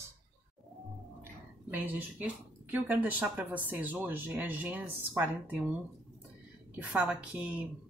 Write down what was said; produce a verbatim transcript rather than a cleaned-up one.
Bem, gente, o que, o que eu quero deixar para vocês hoje é Gênesis quarenta e um, que fala que